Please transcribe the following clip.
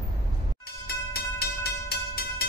(no speech)